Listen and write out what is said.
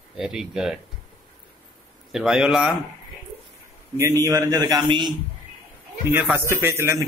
Very good. சரி viola, இங்கே நீ வரைஞ்சது காமி. நீங்க ஃபர்ஸ்ட் பேஜ்ல இருந்து.